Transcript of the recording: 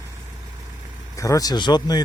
Коротше, жодної.